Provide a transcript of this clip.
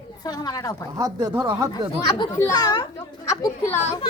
হাত দিয়ে ধরো, হাত দিয়ে ধরো। আব্বু খিলাও, আব্বু খিলাও।